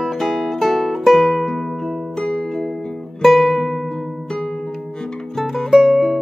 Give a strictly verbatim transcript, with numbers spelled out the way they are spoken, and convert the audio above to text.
(no speech)